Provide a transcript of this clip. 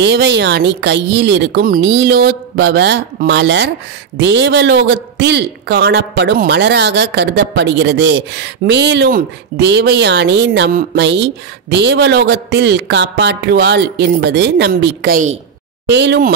தேவயானி கையில் இருக்கும் நீலோத்பவ மலர் தேவலோகத்தில் காணப்படும் மலராக கருதப்படுகிறது. மேலும் தேவயானி நம்மை தேவலோகத்தில் காப்பாற்றுவாள் என்பது நம்பிக்கை. மேலும்.